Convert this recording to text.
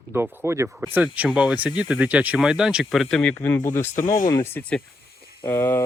До входів. Це чим бавляться діти, дитячий майданчик. Перед тим як він буде встановлений, всі ці.